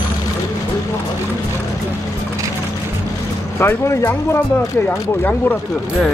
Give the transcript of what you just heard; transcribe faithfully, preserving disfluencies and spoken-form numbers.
자, 이번에 양볼 한번 할게요. 양볼, 양볼아트. 예.